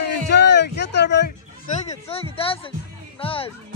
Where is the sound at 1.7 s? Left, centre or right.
Centre.